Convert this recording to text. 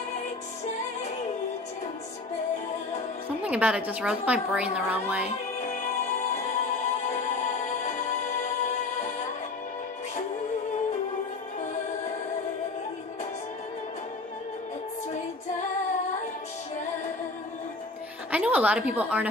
Something about it just rubs my brain the wrong way. I know a lot of people aren't a